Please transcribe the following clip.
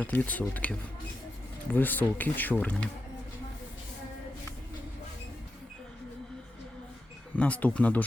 Відсотків. Високі чорні. Наступна дуже